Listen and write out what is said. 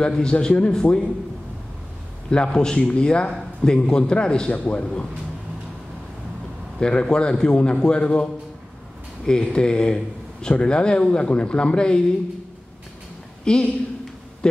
Privatizaciones fue la posibilidad de encontrar ese acuerdo. Ustedes recuerdan que hubo un acuerdo sobre la deuda con el plan Brady y